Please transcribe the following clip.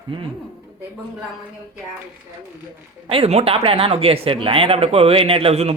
બધે બંગલામાં ને એમ ત્યાં આવે છે, આવી ગયા છે. અહીં તો મોટા આપણે આ નાનો ગેસ છે એટલે અહીંયા તો આપણે કોઈ હોય ને એટલે જૂનું.